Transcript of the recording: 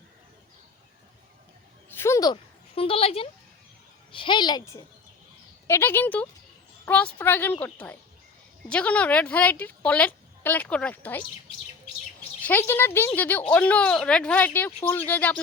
সুন্দর সুন্দর লাগছে না? সেই লাগছে। এটা কিন্তু ক্রস পরাগায়ন করতে হয়, যে কোনো রেড ভ্যারাইটির পলেন কালেক্ট করে রাখতে হয়। সেই দিনের দিন যদি অন্য রেড ভ্যারাইটির ফুল যদি আপনার।